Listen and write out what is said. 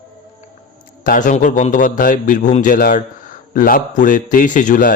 তারাশঙ্কর বন্দ্যোপাধ্যায় বীরভূম জেলার লাভপুরে 23শে জুলাই।